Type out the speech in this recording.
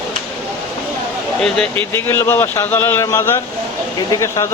এই যে এইদিকে হলো বাবা শাহজালালের মাজার, এদিকে।